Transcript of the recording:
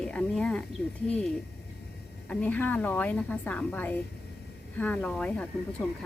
อันเนี้ยอยู่ที่ อันนี้500นะคะ3ใบ500ค่ะคุณผู้ชมค่ะ